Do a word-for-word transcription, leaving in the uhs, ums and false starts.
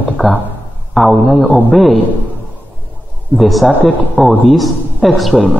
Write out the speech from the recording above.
Katika au inayo obey the circuit or this experiment.